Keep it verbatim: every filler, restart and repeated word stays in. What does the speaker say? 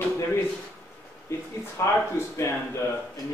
There is, it, it's hard to spend uh, a